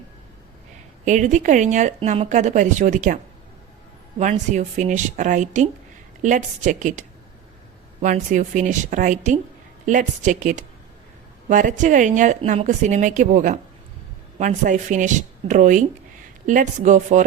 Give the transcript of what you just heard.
എഴുതിക്കഴിഞ്ഞാൽ നമുക്കത് പരിശോധിക്കാം. Once you finish writing, let's check it. Once you finish writing, let's check it. വരച്ചു കഴിഞ്ഞാൽ നമുക്ക് സിനിമയ്ക്ക് പോകാം. Once I finish drawing, let's go for.